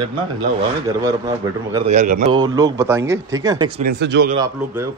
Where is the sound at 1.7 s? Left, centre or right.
Right.